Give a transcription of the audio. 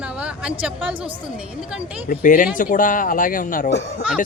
అని చెప్పాల్సి వస్తుంది. ఎందుకంటే ఇప్పుడు పేరెంట్స్ కూడా అలాగే ఉన్నారు. అంటే.